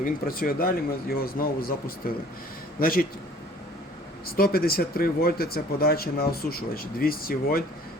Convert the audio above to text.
Він працює далі, ми його знову запустили. Значить, 153 вольти — це подача на осушувач, 200 вольт.